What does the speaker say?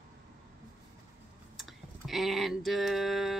And